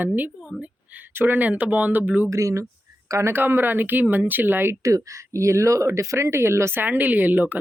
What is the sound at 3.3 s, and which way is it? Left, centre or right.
Speech, right.